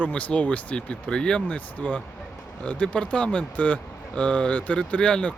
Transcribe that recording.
Промисловості і підприємництва, департамент територіального.